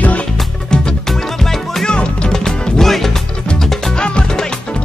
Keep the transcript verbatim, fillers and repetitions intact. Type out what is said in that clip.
Wuy ma bay boyo. Wuy Amadou Mbaye.